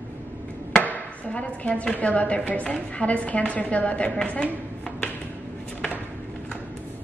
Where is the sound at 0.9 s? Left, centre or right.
Left.